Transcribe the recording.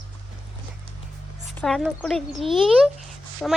Stvarno kuri.